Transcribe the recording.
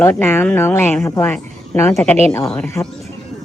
รดน้ำน้องแรงนะครับ เพราะว่าน้องจะกระเด็นออกนะครับ